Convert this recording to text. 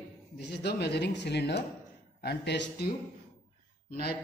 This is the measuring cylinder and test tube.